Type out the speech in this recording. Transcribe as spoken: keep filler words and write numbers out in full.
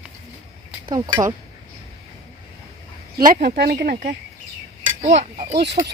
Tongkhol. Life hang tani kenang ka. O o sob.